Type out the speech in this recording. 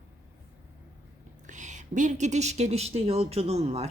Bir gidiş gelişli yolculuğum var.